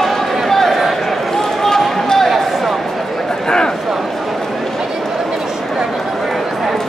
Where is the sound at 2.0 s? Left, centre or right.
Centre.